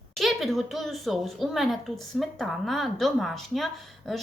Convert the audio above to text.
Ще я підготую соус. У мене тут сметана домашня.